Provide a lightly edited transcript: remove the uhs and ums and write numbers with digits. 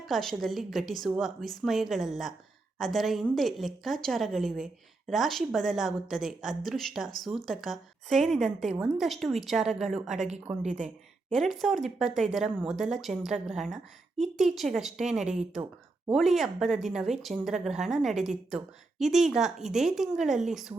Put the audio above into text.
ಆಕಾಶದಲ್ಲಿ ಘಟಿಸುವ ವಿಸ್ಮಯಗಳಲ್ಲ, ಅದರ ಹಿಂದೆ ಲೆಕ್ಕಾಚಾರಗಳಿವೆ. ರಾಶಿ ಬದಲಾಗುತ್ತದೆ, ಅದೃಷ್ಟ, ಸೂತಕ ಸೇರಿದಂತೆ ಒಂದಷ್ಟು ವಿಚಾರಗಳು ಅಡಗಿಕೊಂಡಿದೆ. 2025ರ ಮೊದಲ ಚಂದ್ರಗ್ರಹಣ ಇತ್ತೀಚೆಗಷ್ಟೇ ನಡೆಯಿತು. ಹೋಳಿ ಹಬ್ಬದ ದಿನವೇ ಚಂದ್ರಗ್ರಹಣ ನಡೆದಿತ್ತು. ಇದೀಗ ಇದೇ ತಿಂಗಳಲ್ಲಿ.